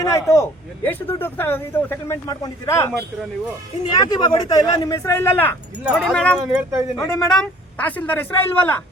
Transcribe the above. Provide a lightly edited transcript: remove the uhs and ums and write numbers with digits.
ಏನಾಯ್ತು? ಎಷ್ಟು ದುಡ್ಡು ಇದು ಸೆಟಲ್ಮೆಂಟ್ ಮಾಡ್ಕೊಂಡಿದ್ದೀರಾ? ಮಾಡ್ತೀರಾ ನೀವು? ಇನ್ ಯಾಕೆ ಇವಾಗ ಹೊಡಿತಾ ಇಲ್ಲ? ನಿಮ್ಮ ಹೆಸರೇ ಇಲ್ಲಲ್ಲ. ನೋಡಿ ಇಲ್ಲ, ಆದ್ರೂ ಮೇಡಮ್. ನಾನು ಹೇಳ್ತಾ ಇದ್ದೀನಿ. ನೋಡಿ ಮೇಡಮ್, ತಹಸೀಲ್ದಾರ್ ಹೆಸರೇ ಇಲ್ವಲ್ಲ.